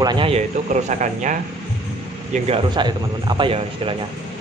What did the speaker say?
Kesimpulannya yaitu kerusakannya ya nggak rusak ya teman-teman, apa ya istilahnya.